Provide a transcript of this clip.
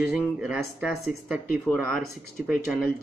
Using Rasta 634 R65 channel.